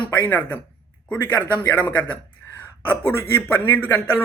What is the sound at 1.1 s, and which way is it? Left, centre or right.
A man's voice, left.